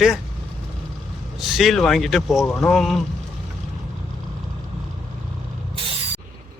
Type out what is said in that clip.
Seal வாங்கிட்டு போகணும்.